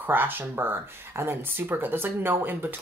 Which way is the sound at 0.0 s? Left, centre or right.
Right.